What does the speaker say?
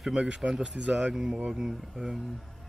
Ich bin mal gespannt, was die sagen morgen.